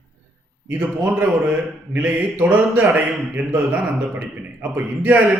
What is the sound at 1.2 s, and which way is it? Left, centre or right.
A man's voice, right.